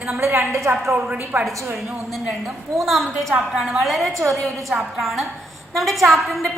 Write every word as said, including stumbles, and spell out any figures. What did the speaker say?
നമ്മൾ രണ്ട് chapter already പഠിച്ചു കഴിഞ്ഞു, ഒന്നും രണ്ടും. മൂന്നാമത്തെ ചാപ്റ്ററാണ്, വളരെ ചെറിയൊരു ചാപ്റ്ററാണ്. നമ്മുടെ ചാപ്റ്ററിന്റെ.